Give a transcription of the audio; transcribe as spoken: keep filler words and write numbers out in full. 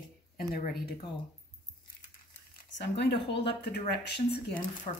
and they're ready to go. So I'm going to hold up the directions again for